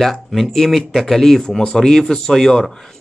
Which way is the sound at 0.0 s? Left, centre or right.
Centre.